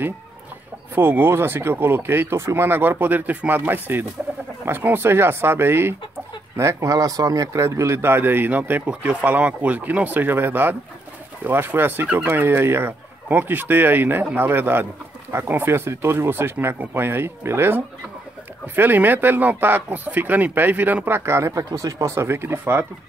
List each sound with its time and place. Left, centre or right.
0.9 s speech: right
6.9 s speech: right
7.6 s speech: right
21.6 s speech: right